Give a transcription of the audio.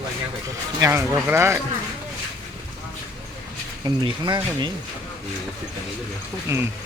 ย่างไปก่อนก็ได้ มันมีข้างหน้าก็มี อืม